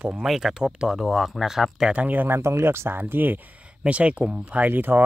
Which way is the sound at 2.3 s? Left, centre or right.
Right.